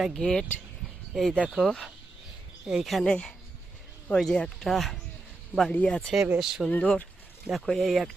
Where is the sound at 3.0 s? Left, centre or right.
Centre.